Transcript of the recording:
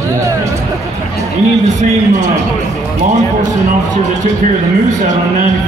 You need the same law enforcement officer that took care of the moose out on 94.